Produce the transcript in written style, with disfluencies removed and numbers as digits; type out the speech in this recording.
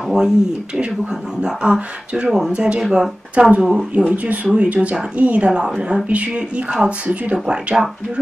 握意义，这是不可能的啊。就是我们在这个藏族有一句俗语，就讲意义的老人必须依靠词句的拐杖，就是。